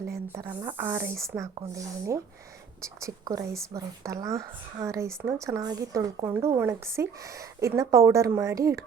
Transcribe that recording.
ಅಂತಾರಲ್ಲ, ಆ ರೈಸ್ನ ಹಾಕ್ಕೊಂಡಿದ್ದೀನಿ. ಚಿಕ್ಕ ಚಿಕ್ಕ ರೈಸ್ ಬರುತ್ತಲ್ಲ, ಆ ರೈಸ್ನ ಚೆನ್ನಾಗಿ ತೊಳ್ಕೊಂಡು ಒಣಗಿಸಿ ಇದನ್ನ ಪೌಡರ್ ಮಾಡಿ.